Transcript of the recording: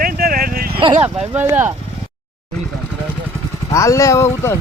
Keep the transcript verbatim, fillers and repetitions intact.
અલા ભાઈ બધા. હાલ લે હવે ઉતર.